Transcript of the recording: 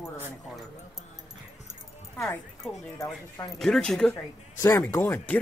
Quarter and a quarter. All right, cool, dude. I was just trying to get her Chica. Straight. Sammy, go on. Get